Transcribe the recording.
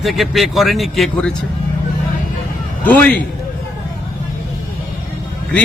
থেকে পে করেনি, কে করেছে? দুই।